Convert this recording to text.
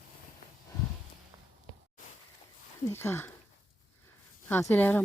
นี่ค่ะ คราวที่แล้วเรา